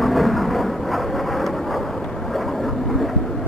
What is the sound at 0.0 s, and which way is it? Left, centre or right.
Thunder, centre.